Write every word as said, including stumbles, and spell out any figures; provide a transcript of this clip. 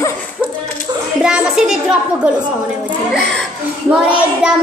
Brava, siete troppo golosone oggi. Moredda.